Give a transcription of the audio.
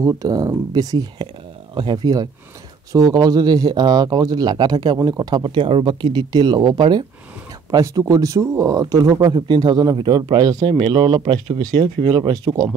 বহুত বেছি হেভি হয়। চ' কাৰোবাক যদি লগা থাকে, আপুনি কথা পাতি আৰু বাকী ডিটেইল ল'ব পাৰে। প্ৰাইচটো কৈ দিছোঁ, 12ৰ পৰা 15,000ৰ ভিতৰত প্ৰাইচ আছে। মেলৰ অলপ প্ৰাইচটো বেছি হয়, ফিমেলৰ প্ৰাইচটো কম হয়।